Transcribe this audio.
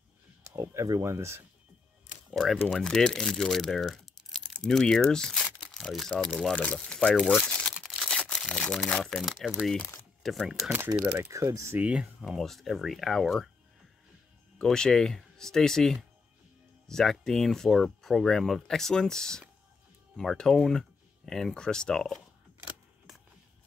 Hope everyone did enjoy their New Year's. You saw a lot of the fireworks going off in every different country that I could see, almost every hour. Gaucher, Stacy, Zach Dean for Program of Excellence, Martone, and Crystal.